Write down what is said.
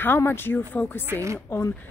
How much you're focusing on